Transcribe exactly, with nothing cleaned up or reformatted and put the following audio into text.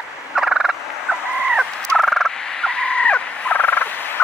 (no speech)